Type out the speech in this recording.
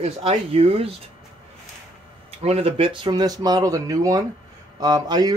Is I used one of the bits from this model, the new one. I